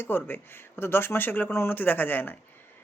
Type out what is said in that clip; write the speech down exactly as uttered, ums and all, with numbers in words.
করবে? গত দশ মাসে এগুলো কোনো উন্নতি দেখা যায় না।